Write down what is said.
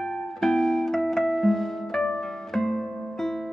(no speech)